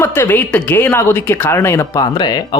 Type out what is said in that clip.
ಮತ್ತೆ weight gain ಆಗೋದಿಕ್ಕೆ ಕಾರಣ ಏನಪ್ಪಾ ಅಂದ್ರೆ,